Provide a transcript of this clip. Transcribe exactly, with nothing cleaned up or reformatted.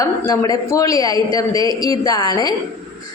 നമ്മുടെ പൊളി ഐറ്റം ദേ ഇതാണ്.